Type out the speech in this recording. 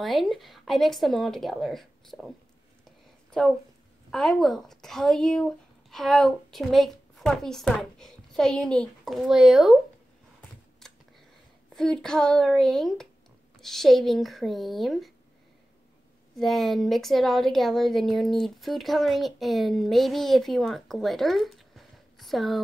I mixed them all together. So I will tell you how to make fluffy slime. So you need glue, food coloring, shaving cream, then mix it all together. Then you'll need food coloring and maybe if you want glitter. So.